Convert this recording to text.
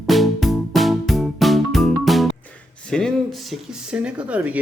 Senin 8 sene kadar bir